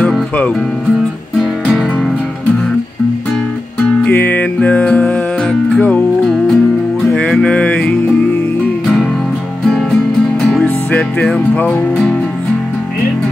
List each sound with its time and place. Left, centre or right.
4.1 s music: left
9.7 s music: centre
10.6 s music: centre